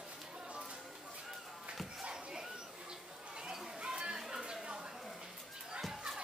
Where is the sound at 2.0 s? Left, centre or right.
Right.